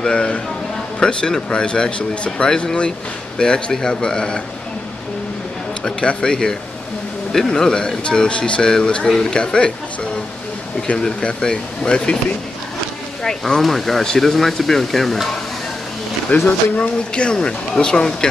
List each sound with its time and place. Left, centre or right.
0.0 s speech: left
5.9 s speech: left
11.0 s speech: centre
13.6 s speech: centre
16.4 s speech: left
17.1 s speech: left